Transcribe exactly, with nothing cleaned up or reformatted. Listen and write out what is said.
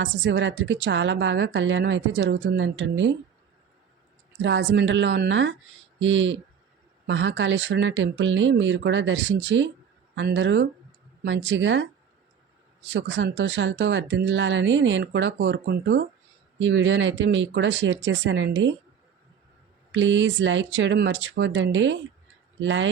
మాస శివరాత్రికి చాలా బాగా కళ్యాణం అయితే జరుగుతుందంటండి. రాజమండ్రిలో ఉన్న ఈ మహాకాళేశ్వరుని టెంపుల్ని మీరు కూడా దర్శించి అందరూ మంచిగా సుఖ సంతోషాలతో వర్ధిల్లాలని నేను కూడా కోరుకుంటూ ఈ వీడియోని అయితే మీకు కూడా షేర్ చేశానండి. ప్లీజ్ లైక్ చేయడం మర్చిపోద్దండి. లైక్.